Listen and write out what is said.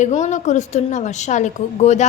ఎగువన కురుస్తున్న వర్షాలకు గోదావరి.